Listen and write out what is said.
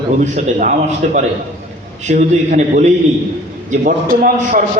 ভবিষ্যতে নাও আসতে পারে, সেহেতু এখানে বলেই নি যে বর্তমান সরকার।